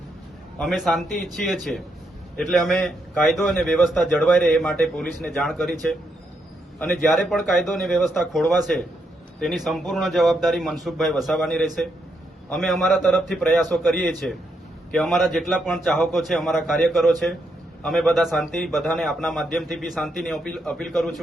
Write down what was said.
અમે શાંતિ ઈચ્છીએ છીએ, એટલે અમે કાયદો અને વ્યવસ્થા જળવાઈ રહે એ માટે પોલીસને જાણ કરી છે અને જ્યારે પણ કાયદો અને વ્યવસ્થા ખોળવાશે તેની સંપૂર્ણ જવાબદારી મનસુખભાઈ વસાવાની રહેશે. અમે અમારા તરફથી પ્રયાસો કરીએ છીએ કે અમારા જેટલા પણ ચાહકો છે, અમારા કાર્યકરો છે, અમે બધા શાંતિ, બધાને આપના માધ્યમથી બી શાંતિની અપીલ કરું છું.